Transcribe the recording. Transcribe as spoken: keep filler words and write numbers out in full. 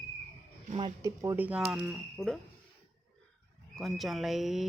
మట్టి పొడిగా ఉన్నప్పుడు కొంచెం లై.